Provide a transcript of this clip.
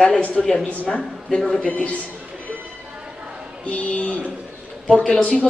La historia misma de no repetirse. Y porque los hijos